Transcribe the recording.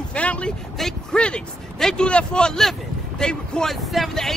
Family. They critics. They do that for a living. They record 7 to 8.